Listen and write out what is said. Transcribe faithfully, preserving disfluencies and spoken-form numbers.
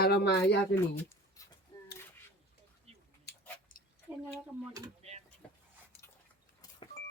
เรามาย่าก็หนี เห็นแล้วก็หมด